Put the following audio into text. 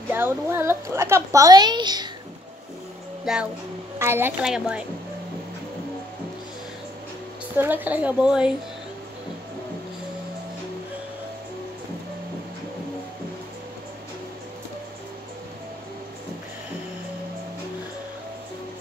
Now do I look like a boy? No, I look like a boy. Still look like a boy.